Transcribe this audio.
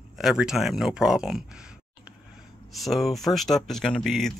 Every time, no problem. So first up is going to be